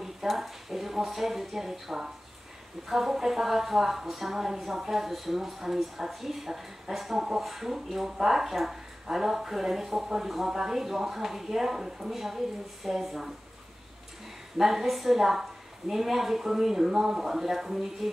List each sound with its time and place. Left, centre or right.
0.0 s a woman's voice: centre
14.6 s a woman's voice: centre